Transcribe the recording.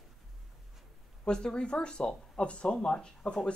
Was the reversal of so much of what was